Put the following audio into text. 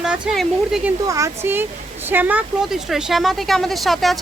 আছেন। এই মুহূর্তে কিন্তু আছি শ্যামা ক্লথ স্টোরে। শ্যামা থেকে আমাদের সাথে আছে।